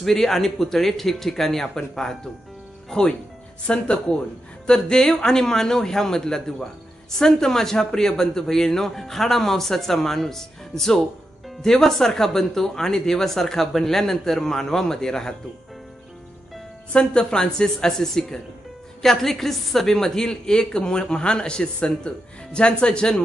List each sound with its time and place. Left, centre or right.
0.0 s a man's voice: centre
16.9 s a woman's voice: left